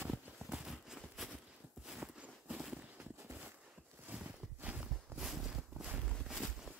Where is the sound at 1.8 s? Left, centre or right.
Centre.